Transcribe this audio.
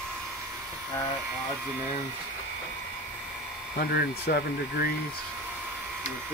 Alright, odds and ends. 107 degrees.